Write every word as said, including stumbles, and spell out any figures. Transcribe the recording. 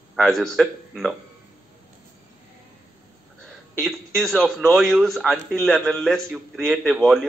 As you said, no. It is of no use until and unless you create a volume.